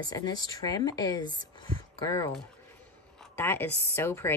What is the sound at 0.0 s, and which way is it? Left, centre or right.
Speech, centre.